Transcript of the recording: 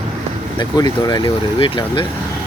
இந்த கூலி தொழிலாளி ஒரு வீட்டில் வந்து.